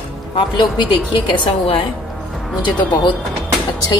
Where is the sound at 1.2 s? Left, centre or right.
Left.